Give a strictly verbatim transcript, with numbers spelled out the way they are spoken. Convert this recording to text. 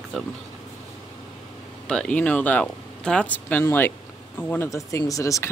Them. But you know, that that's been like one of the things that has